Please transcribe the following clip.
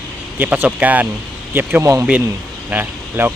เก็บประสบการณ์ เก็บชั่วโมงบินนะแล้ว